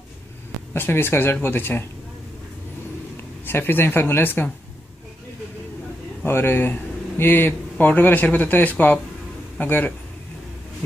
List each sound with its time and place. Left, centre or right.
0.7 s speech: left
3.4 s speech: left
6.2 s speech: left